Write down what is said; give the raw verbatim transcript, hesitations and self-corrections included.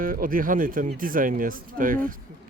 Odjechany ten design jest, tak.